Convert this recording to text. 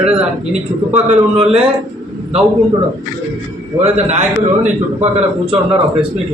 దానికి నీ చుట్టుపక్కల ఉన్నోళ్ళే నవ్వుకుంటున్నారు. ఎవరైతే నాయకులు నీ చుట్టుపక్కల కూర్చొని ఉన్నారో ప్రెస్ మీట్.